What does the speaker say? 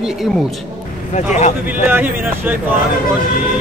يموت. أعوذ بالله من الشيطان الرجيم.